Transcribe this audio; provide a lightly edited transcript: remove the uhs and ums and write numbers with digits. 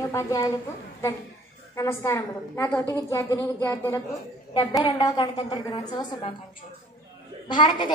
ఉపాధ్యాయులకు నమస్కారములు. నా తోటి విద్యార్థిని విద్యార్థులకు 72వ గణతంత్ర దినోత్సవ శుభాకాంక్షలు. భారతదేశ.